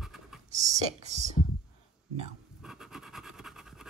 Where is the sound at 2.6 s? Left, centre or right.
Centre.